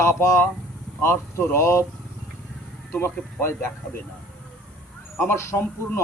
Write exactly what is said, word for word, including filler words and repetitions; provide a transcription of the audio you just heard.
আপা আর্ত রব তোমাকে ভয় দেখাবে না। আমার সম্পূর্ণ।